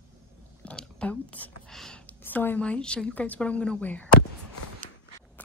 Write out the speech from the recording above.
Boats. So I might show you guys what I'm gonna wear.